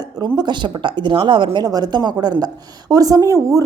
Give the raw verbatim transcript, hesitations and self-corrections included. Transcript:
ரொம்ப கஷ்டப்பட்டா. இதனால அவர் மேலே வருத்தமாக கூட இருந்தா. ஒரு சமயம் ஊர்.